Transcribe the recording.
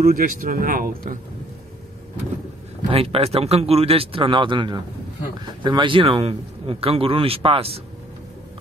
De astronauta. A gente parece até um canguru de astronauta, né, John? Você imagina um canguru no espaço?